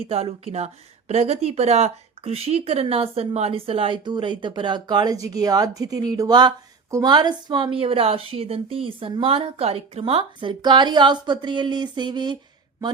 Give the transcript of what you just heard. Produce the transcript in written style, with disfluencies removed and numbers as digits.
ತಾಲೂಕಿನ ಪ್ರಗತಿಪರ ಕೃಷಿಕರನ್ನ ಸನ್ಮಾನಿಸಲಾಯಿತು. ರೈತಪರ ಕಾಳಜಿಗೆ ಆದ್ಯತೆ ನೀಡುವ ಕುಮಾರಸ್ವಾಮಿಯವರ ಆಶಯದಂತೆ ಈ ಸನ್ಮಾನ ಕಾರ್ಯಕ್ರಮ ಸರ್ಕಾರಿ ಆಸ್ಪತ್ರೆಯಲ್ಲಿ ಸೇವೆ.